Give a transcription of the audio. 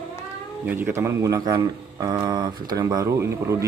Ya, jika teman menggunakan filter yang baru, ini perlu